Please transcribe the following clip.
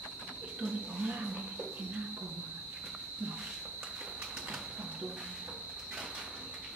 อีกตัวหนึ่งของล่างนี่เห็นหน้าโผล่มา เนาะ สองตัว